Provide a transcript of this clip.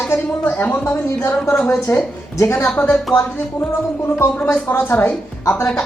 পাইকারি মূল্য এমনভাবে নির্ধারণ করা হয়েছে যেখানে আপনাদের কোয়ালিটিতে কোনো রকম কোনো কম্প্রোমাইজ করা ছাড়াই আপনারা একটা।